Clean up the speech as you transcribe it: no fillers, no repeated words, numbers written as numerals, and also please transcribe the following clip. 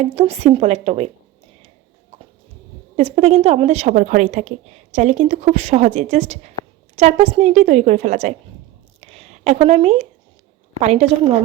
একদম সিম্পল একটা ওয়ে। তেজপাতা কিন্তু আমাদের সবার ঘরেই থাকে, চাইলে কিন্তু খুব সহজে জাস্ট 4-5 মিনিটেই তৈরি করে ফেলা যায়। এখন আমি পানিটা যখন নর্মাল